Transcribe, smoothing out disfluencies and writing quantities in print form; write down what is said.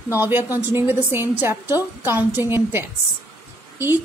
Now we are continuing with the same chapter, counting and tax. Each